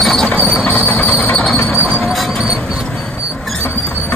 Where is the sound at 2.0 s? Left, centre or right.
Centre.